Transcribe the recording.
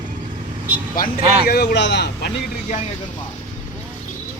பண்றியான்னு கேட்க கூடாதான், பண்ணிக்கிட்டு இருக்கியான்னு கேட்கணுமா?